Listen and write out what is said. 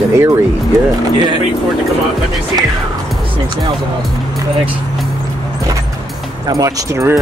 An Airaid, yeah. Yeah. Waiting for it to come up. Let me see it. This thing sounds awesome. Thanks. How much to the rear?